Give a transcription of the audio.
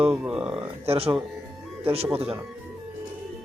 1300 কত যেন।